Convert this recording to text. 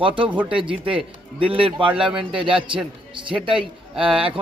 কত ভোটে জিতে দিল্লির পার্লামেন্টে যাচ্ছেন সেটাই এখন।